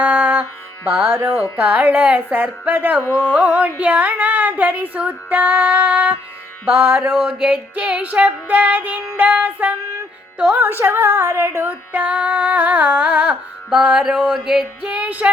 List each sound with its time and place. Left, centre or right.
0.0 s music: centre
0.9 s speech: right
1.5 s female singing: right
6.7 s speech: right
7.3 s female singing: right
10.3 s speech: centre
10.6 s speech: right
11.5 s female singing: right
14.3 s a sound: centre
14.8 s female singing: centre